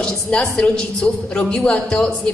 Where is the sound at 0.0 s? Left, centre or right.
Centre.